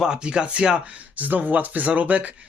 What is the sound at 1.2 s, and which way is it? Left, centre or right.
Speech, right.